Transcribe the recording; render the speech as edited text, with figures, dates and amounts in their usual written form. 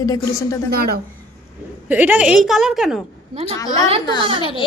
ডেকোরেশনটা দাঁড়াও। এটা এই কালার কেন? না না, কালার তোমার।